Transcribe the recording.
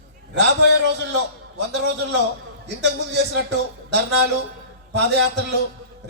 రాబోయే రోజుల్లో 100 రోజుల్లో ఇంతకుముందు చేసినట్టు ధర్నాలు, పాదయాత్రలు.